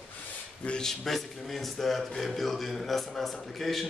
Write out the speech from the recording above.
Which basically means that we are building an SMS application.